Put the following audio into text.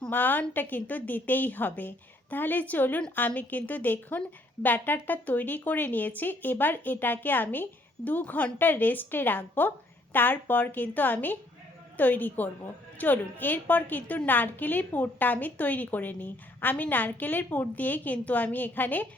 মানটা কিন্তু দিতেই হবে। তাহলে চলুন, আমি কিন্তু দেখুন ব্যাটারটা তৈরি করে নিয়েছি। এবার এটাকে আমি 2 ঘন্টা রেস্টে রাখবো, তারপর কিন্তু আমি তৈরি করব। চলুন, এরপর কিন্তু নারকেলের পুরটা আমি তৈরি করে নিই। আমি নারকেলের পুর দিয়েই কিন্তু আমি এখানে